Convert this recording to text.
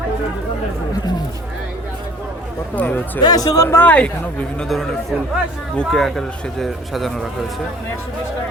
এই হচ্ছে অবস্থা। এখানেও বিভিন্ন ধরনের ফুল বুকে আকারে সেজে সাজানো রাখা হয়েছে।